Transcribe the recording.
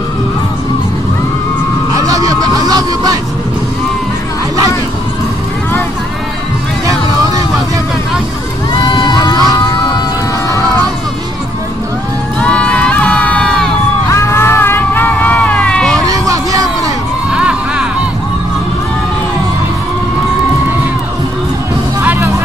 I love you, I love you, best. I like it. Siempre, boricua, siempre. Sí, señor. Boricua siempre.